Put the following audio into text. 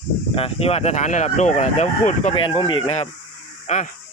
อ่ะที่มาตรฐานระดับโลกนะเดี๋ยวพูดก็แบนผมอีกนะครับ อ่ะ